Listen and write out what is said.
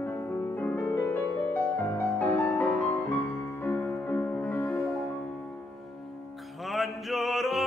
간절한.